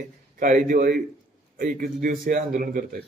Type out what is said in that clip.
काळी दिवाळी एक दिवसीय आंदोलन करतायत.